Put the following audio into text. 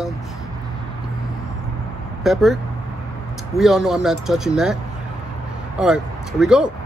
Pepper. We all know I'm not touching that. All right, here we go.